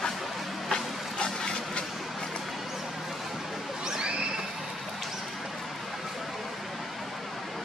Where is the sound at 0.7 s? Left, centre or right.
Left.